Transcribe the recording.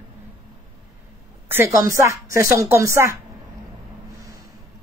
C'est comme ça, c'est son comme ça.